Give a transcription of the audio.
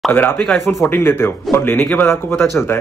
अगर आप एक आईफोन 14 लेते हो और लेने के बाद आपको पता चलता है।